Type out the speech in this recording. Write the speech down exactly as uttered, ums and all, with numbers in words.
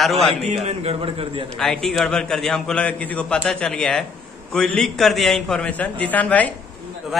आदमी का गड़बड़ कर दिया था। I T गड़बड़ कर दिया, हमको लगा किसी को पता चल गया है, कोई लीक कर दिया इन्फॉर्मेशन। जिशान भाई तो।